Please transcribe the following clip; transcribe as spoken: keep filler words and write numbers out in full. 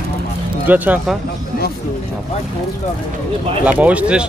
Уга чанд қа? Лабаош треш.